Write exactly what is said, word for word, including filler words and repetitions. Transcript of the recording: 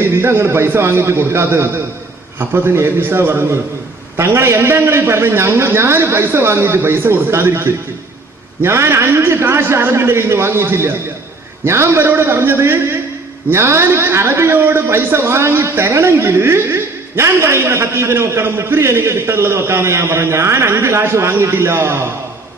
എന്താ നിങ്ങൾ പൈസ വാങ്ങിയിട്ട് കൊടുക്കാത്തത്? അപ്പൊ തന്നെ എ പി ഉസ്താദ് പറഞ്ഞു, തങ്ങളെ എന്താ നിങ്ങൾ ഈ പറഞ്ഞ, ഞങ്ങൾ ഞാൻ പൈസ വാങ്ങിയിട്ട് പൈസ കൊടുക്കാതിരിക്കും. ഞാൻ അഞ്ച് കാശ് അറബിന്റെ കയ്യിൽ നിന്ന് വാങ്ങിയിട്ടില്ല. ഞാൻ ഇവരോട് പറഞ്ഞത്, ഞാൻ അറബിയോട് പൈസ വാങ്ങി തരണമെങ്കിൽ ഞാൻ പറയുന്ന ഖത്തീബിനെ വെക്കണം, മുക്രി എനിക്ക് കിട്ടുള്ളത് വെക്കാന്ന് ഞാൻ പറഞ്ഞു. ഞാൻ അഞ്ച് കാശ് വാങ്ങിയിട്ടില്ല.